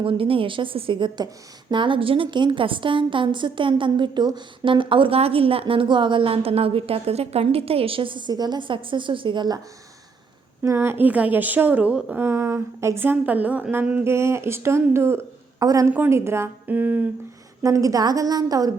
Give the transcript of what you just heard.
ಒಂದಿನ ಯಶಸ್ಸು ಸಿಗುತ್ತೆ. ನಾಲ್ಕು ಜನಕ್ಕೆ ಏನು ಕಷ್ಟ ಅಂತ ಅನಿಸುತ್ತೆ ಅಂತ ಅಂದ್ಬಿಟ್ಟು ನಾನು ಅವ್ರಿಗಾಗಿಲ್ಲ ನನಗೂ ಆಗೋಲ್ಲ ಅಂತ ನಾವು ಬಿಟ್ಟಾಕಿದ್ರೆ ಖಂಡಿತ ಯಶಸ್ಸು ಸಿಗೋಲ್ಲ, ಸಕ್ಸಸ್ಸು ಸಿಗೋಲ್ಲ. ಈಗ ಯಶ್ ಅವರು ಎಕ್ಸಾಂಪಲ್ಲು, ನನಗೆ ಇಷ್ಟೊಂದು ಅವ್ರು ಅಂದ್ಕೊಂಡಿದ್ರಾ ನನಗಿದಾಗಲ್ಲ ಅಂತ ಅವ್ರು.